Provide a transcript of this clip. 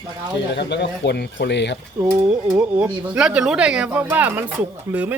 โอเคนะครับแล้วก็คนโคเลครับ โอ้โหโอ้โหเราจะรู้ได้ไงว่ามันสุกหรือไม่